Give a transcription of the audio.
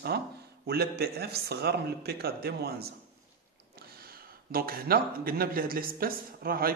1 ولا PF صغر من PKD moins 1. Donc هنا قلنا بلي هاد l'espèce راه.